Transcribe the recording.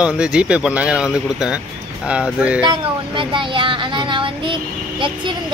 வந்து ஜிபே பண்ணாங்க, நான் வந்து கொடுத்தேன். அது கொடுத்தாங்க உண்மைதான். ஆனால் நான் வந்து வச்சிருந்தேன்.